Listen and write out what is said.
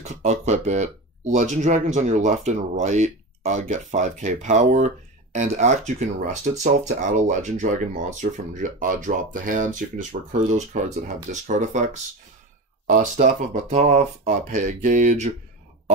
Equip it. Legend Dragons on your left and right get 5k power. And Act, you can rest itself to add a Legend Dragon monster from drop the hand, so you can just recur those cards that have discard effects. Staff of Mataf, pay a gauge.